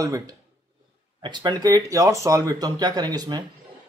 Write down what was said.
It, expand it और solve it. तो हम क्या करेंगे इसमें?